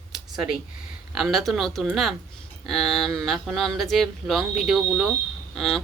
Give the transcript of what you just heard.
Sorry, আমরা তো নতুন না, এখনও আমরা যে লং ভিডিওগুলো।